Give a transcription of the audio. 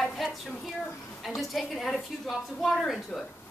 Pipettes from here and just take and add a few drops of water into it.